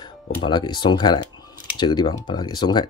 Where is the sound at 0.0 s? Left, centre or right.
Centre.